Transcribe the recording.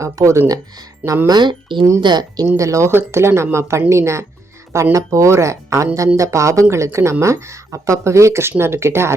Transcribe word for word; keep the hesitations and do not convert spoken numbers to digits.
போதுங்க. நம்ம இந்த இந்த லோகத்தில் நம்ம பண்ணின பண்ண போகிற அந்தந்த பாபங்களுக்கு நம்ம அப்பப்பவே கிருஷ்ணர்கிட்ட.